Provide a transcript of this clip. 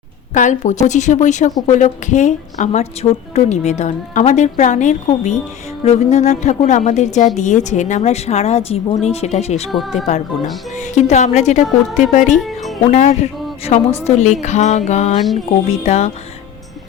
কাল 25শে বৈশাখ উপলক্ষে আমার ছোট্ট নিবেদন। আমাদের প্রাণের কবি রবীন্দ্রনাথ ঠাকুর আমাদের যা দিয়েছেন আমরা সারা জীবনে সেটা শেষ করতে পারবো না, কিন্তু আমরা যেটা করতে পারি, ওনার সমস্ত লেখা, গান, কবিতা।